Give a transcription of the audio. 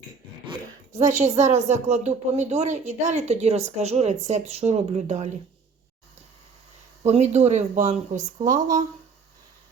Значить, зараз закладу помідори і далі тоді розкажу рецепт, що роблю далі. Помідори в банку склала.